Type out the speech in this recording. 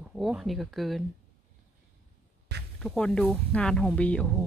โอ้นี่ก็เกิน ทุกคนดูงานของบีโอ้โห